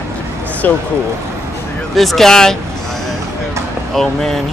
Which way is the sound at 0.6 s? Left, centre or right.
Centre.